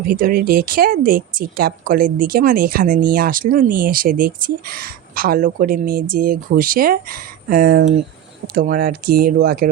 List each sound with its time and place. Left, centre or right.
0.1 s speech: right